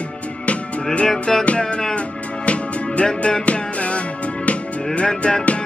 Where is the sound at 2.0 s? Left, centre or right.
Left.